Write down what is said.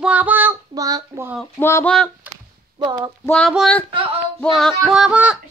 Wah, wah, wah, wah, wah, wah, wah, wah, wah, wah, wah.